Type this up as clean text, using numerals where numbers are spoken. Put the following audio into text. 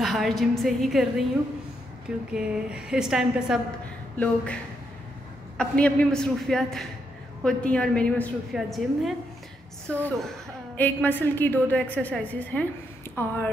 बाहर जिम से ही कर रही हूँ क्योंकि इस टाइम पे सब लोग अपनी अपनी मसरूफियात होती हैं और मेरी मसरूफियात जिम है। सो एक मसल की दो दो एक्सरसाइजेज़ हैं और।